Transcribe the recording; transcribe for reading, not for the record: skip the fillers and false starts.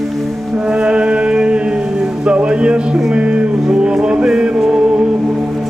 Ей, залаєш ми в злу годину.